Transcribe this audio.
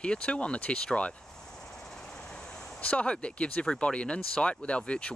Here too on the test drive. So I hope that gives everybody an insight with our virtual